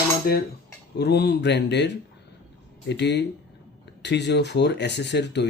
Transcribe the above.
আমাদের রুম ব্র্যান্ডের, এটি 304 এসএসের তৈরি।